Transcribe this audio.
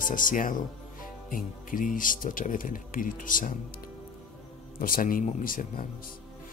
Saciado en Cristo a través del Espíritu Santo. Los animo, mis hermanos.